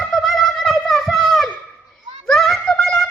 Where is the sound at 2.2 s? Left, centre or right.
Centre.